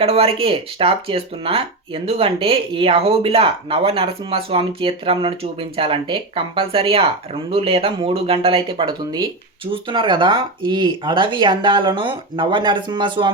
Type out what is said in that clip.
ఇక్కడ వరకే స్టాప్ చేస్తున్నా. ఎందుకంటే ఈ అహోబిల నవ నరసింహస్వామి క్షేత్రంలో చూపించాలంటే కంపల్సరీగా 2 లేదా 3 గంటలు అయితే పడుతుంది. చూస్తున్నారు కదా ఈ అడవి అందాలను, నవ నరసింహస్వామి.